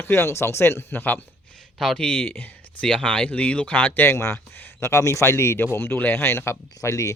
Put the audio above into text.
เครื่อง 2 เส้นนะครับ เท่าที่เสียหายหรือลูกค้าแจ้งมา แล้วก็มีไฟหรี่เดี๋ยวผมดูแลให้นะครับ ไฟหรี่